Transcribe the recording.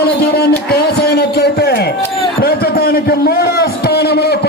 దూరాన్ని క్రాస్ అయినట్లయితే ప్రస్తుతానికి మూడో స్థానంలో.